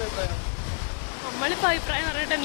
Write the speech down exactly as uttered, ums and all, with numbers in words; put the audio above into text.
നമ്മളിപ്പോ അഭിപ്രായം പറഞ്ഞിട്ട്.